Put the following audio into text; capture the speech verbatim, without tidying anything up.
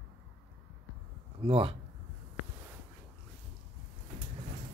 Noah.